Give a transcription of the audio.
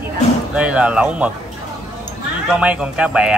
Đây là lẩu mực, có mấy con cá bè.